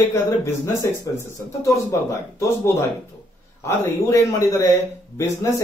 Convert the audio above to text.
ಬೇಕಾದ್ರೆ business expenses ಅಂತ ತೋರಿಸಬಹುದಾಗಿತ್ತು. ಆದ್ರೆ ಇವ್ರೇನ್ ಮಾಡಿದ್ದಾರೆ? ಬಿಸ್ನೆಸ್.